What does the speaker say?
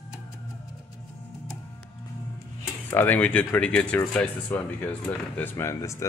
So I think we did pretty good to replace this one because look at this, man. This